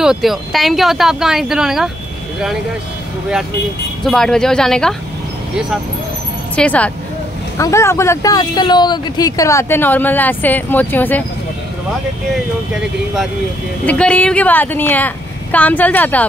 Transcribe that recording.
होते हो। टाइम क्या होता है आपका इधर होने का? इधर आने का सुबह 8 बजे। सुबह 8 बजे और जाने का? 6-7। 6-7। अंकल आपको लगता है आजकल लोग ठीक करवाते हैं नॉर्मल ऐसे मोचियों से? करवा लेते हैं, जो बेचारे गरीब आदमी होते हैं। गरीब की बात नहीं है, काम चल जाता है।